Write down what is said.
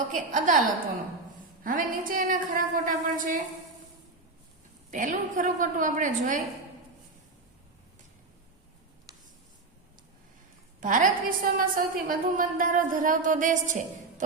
કે અદાલતોનો. હવે નીચે એના ખરા ખોટા પણ છે. પહેલું ખરું ખોટું આપણે જોઈ. ભારત વિશ્વમાં સૌથી વધુ મતદારો ધરાવતો દેશ છે. તો